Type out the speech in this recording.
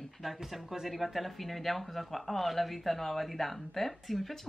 Dai che siamo quasi arrivati alla fine, vediamo cosa qua. Oh, La vita nuova di Dante. Sì, mi piace.